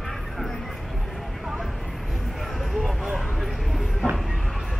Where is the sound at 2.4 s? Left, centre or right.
Centre.